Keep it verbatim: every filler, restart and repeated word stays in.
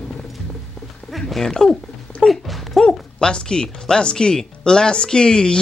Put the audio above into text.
And, oh, oh, oh, last key, last key, last key!